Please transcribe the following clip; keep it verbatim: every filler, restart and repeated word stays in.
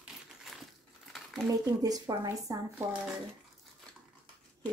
I'm making this for my son for